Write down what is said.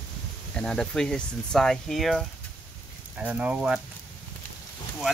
Another fish is inside here. I don't know what.